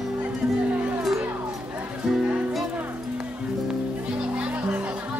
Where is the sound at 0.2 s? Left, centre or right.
Right.